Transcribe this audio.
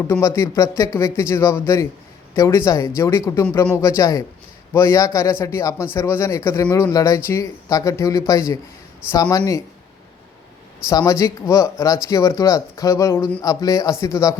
कुटुंबातील प्रत्येक व्यक्तीची जबाबदारी तेवढीच आहे जेवढी कुटुंब प्रमुखाची आहे व या कार्यासाठी आपण सर्वजण एकत्र मिळून लढायची ताकद ठेवली पाहिजे. सामाजिक व राजकीय वर्तुळात खळबळ उडून आपले अस्तित्व दाखवू.